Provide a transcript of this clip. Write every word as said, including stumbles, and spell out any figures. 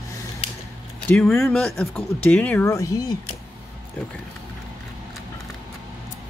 Don't worry, mate, I've got a donor right here. Okay.